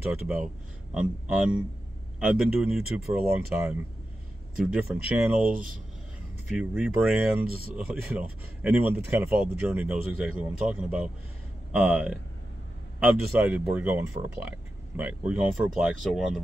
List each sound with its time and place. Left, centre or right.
0.9 s speech: centre
5.5 s speech: right
6.5 s speech: centre
7.4 s speech: right
7.7 s speech: centre